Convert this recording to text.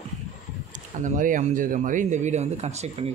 அந்த மாதிரி அமைஞ்சிருக்க மாதிரி இந்த வீடை வந்து கன்ஸ்ட்ரக்ட் பண்ணி.